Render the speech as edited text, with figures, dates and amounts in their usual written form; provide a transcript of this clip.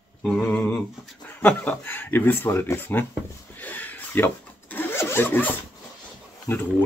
Ihr wisst, was das ist, ne? Ja, es ist eine Drohne.